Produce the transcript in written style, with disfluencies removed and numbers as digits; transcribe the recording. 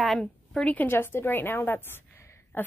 I'm pretty congested right now. That's a